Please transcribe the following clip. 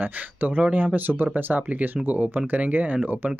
तो फटाफट यहाँ पे सुपर पैसा एप्लीकेशन को ओपन करेंगे एंड ओपन।